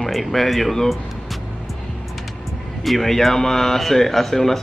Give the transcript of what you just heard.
Un mes y medio, dos. Y me llama hace una